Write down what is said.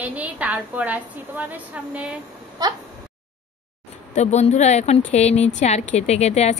তারপর আসছি তোমাদের সামনে। তো বন্ধুরা এখন খেয়ে নিচ্ছি, আর খেতে খেতে আজ।